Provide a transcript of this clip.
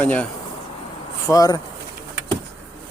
Фар.